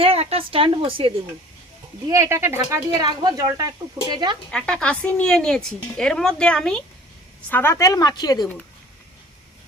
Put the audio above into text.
একটা স্ট্যান্ড বসিয়ে দেব, দিয়ে এটাকে ঢাকা দিয়ে রাখবো, জলটা একটু ফুটে যাক। একটা কাশি নিয়ে নিয়েছি, এর মধ্যে আমি সাদা তেল মাখিয়ে দেব।